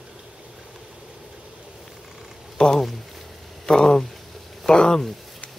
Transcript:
Boom. Boom. Boom.